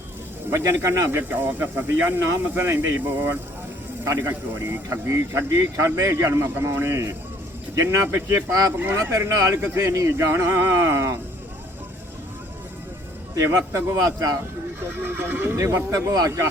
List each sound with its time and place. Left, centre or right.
0.5 s a man's voice: right
1.3 s a man's voice: right
9.0 s a man's voice: right
13.3 s a man's voice: right
15.0 s speech: right
15.5 s a man's voice: right